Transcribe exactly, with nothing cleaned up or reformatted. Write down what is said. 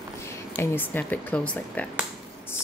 And you snap it closed like that.